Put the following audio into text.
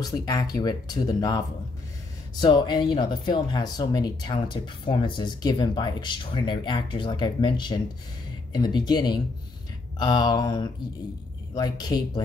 Accurate to the novel. So, and you know, the film has so many talented performances given by extraordinary actors, like I've mentioned in the beginning, like Cate